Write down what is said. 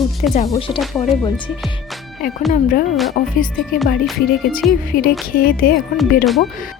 ঘুরতে যাব সেটা পরে বলছি। এখন আমরা অফিস থেকে বাড়ি ফিরে গেছি, ফিরে খেয়ে দিয়ে এখন বেরোবো।